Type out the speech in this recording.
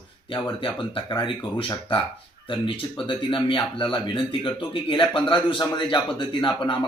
त्यावरती आपण तक्रारी करू शकता. तर निश्चित पद्धतीनं मी आपल्याला विनंती करतो की गेल्या 15 दिवसामध्ये ज्या पद्धतीनं आपण आम्हाला